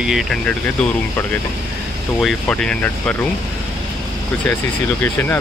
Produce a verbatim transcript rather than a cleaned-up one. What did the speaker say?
Eight hundred के दो room पड़ गए थे, तो वही फोर्टीन हंड्रेड पर रूम। कुछ ऐसी सी लोकेशन है।